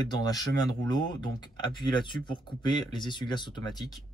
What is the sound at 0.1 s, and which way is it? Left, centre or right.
Speech, centre.